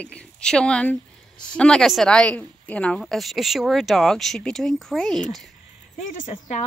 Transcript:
Chilling. And like I said, you know, if she were a dog, she'd be doing great. They're just 1,000.